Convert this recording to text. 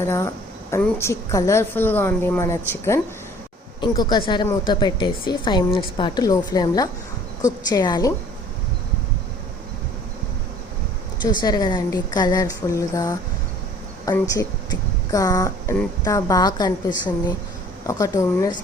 మంచి కలర్ఫుల్గా ఉంది మన చికెన్. ఇంకొకసారి మూత పెట్టేసి 5 మినిట్స్ పాటు లో ఫ్లేమ్లో కుక్ చేయాలి. చూసారు కదండి, కలర్ఫుల్గా మంచి థిక్గా ఎంత బాగా కనిపిస్తుంది. ఒక 2 మినిట్స్.